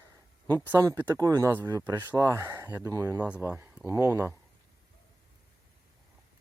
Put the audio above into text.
Ну, саме під такою назвою прийшла, я думаю, назва умовна.